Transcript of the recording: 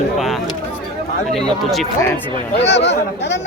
पहा आणि मथुरची फॅन्स बघा.